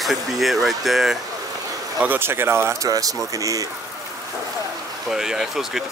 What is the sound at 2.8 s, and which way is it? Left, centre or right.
Speech, right.